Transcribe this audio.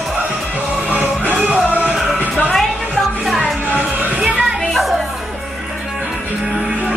Baka yan yung box sa ano. Yan na!